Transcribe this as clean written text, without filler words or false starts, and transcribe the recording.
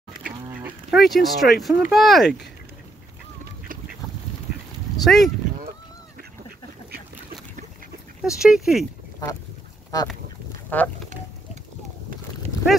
They're eating straight from the bag. See? That's cheeky. There's